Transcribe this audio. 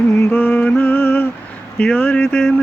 Bana yar.